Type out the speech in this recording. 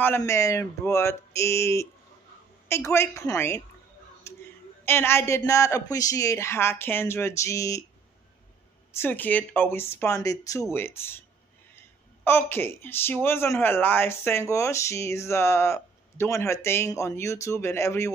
Harleman brought a great point, and I did not appreciate how Kendra G took it or responded to it. Okay, she was on her live single. She's doing her thing on YouTube and everywhere.